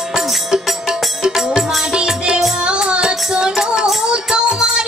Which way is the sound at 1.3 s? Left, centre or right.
Centre.